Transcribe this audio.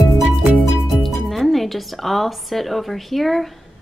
And then they just all sit over here.